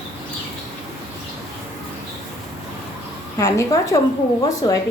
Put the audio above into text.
ค่ะนี่ก็ชมพูก็สวยไป